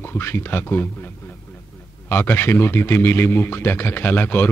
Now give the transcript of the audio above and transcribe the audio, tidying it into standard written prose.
খুশি থাকো। আকাশে নদীতে মিলে মুখ দেখা খেলা করো।